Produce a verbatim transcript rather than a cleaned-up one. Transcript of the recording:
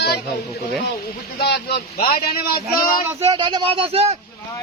ভাইয়ের পুকুরে। ভাই, ডানে মাছ আছে, ডানে মাছ আছে।